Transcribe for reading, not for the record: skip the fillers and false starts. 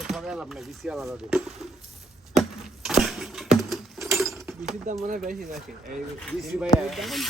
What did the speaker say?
ঠকাইলাম না, বিসি আলাদা দেব। বিসির দাম মনে হয় বেশি নাকি? এই বিসি ভাই এখন।